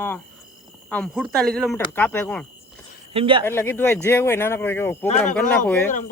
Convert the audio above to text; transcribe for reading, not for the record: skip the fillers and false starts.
આમ 47 કિલોમીટર કાપે કોણ, સમજ્યા? એટલે કીધું ભાઈ, જે હોય નાનકડો એવો પ્રોગ્રામ કરી નાખો એ.